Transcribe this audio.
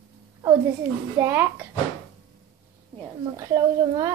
Oh, this is Zach. Yeah, I'm gonna close him up.